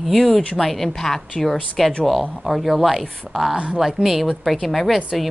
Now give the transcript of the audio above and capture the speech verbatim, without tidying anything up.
Huge might impact your schedule or your life, uh, like me with breaking my wrist. So you